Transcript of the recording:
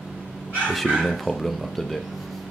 There should be no problem after that.